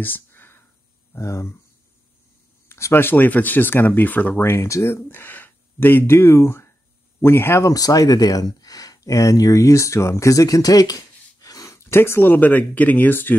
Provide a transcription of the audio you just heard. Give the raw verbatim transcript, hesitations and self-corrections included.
Um, especially if it's just gonna be for the range. It, they do, when you have them sighted in and you're used to them, 'cause it can take, it takes a little bit of getting used to.